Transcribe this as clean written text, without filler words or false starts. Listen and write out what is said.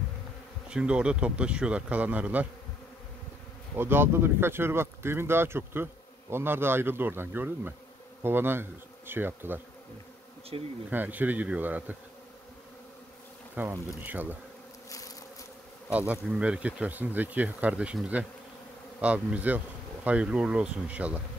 Şimdi orada toplaşıyorlar kalan arılar. O dalda da birkaç arı bak demin daha çoktu. Onlar da ayrıldı oradan, gördün mü? Kovana şey yaptılar. İçeri giriyorlar. He, içeri giriyorlar artık. Tamamdır inşallah. Allah bin bereket versin. Zeki kardeşimize, abimize hayırlı uğurlu olsun inşallah.